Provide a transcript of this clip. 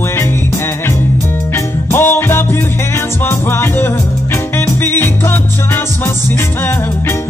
Hold up your hands, my brother, and be conscious, my sister.